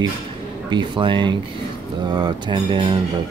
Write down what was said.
Beef flank, the tendon, the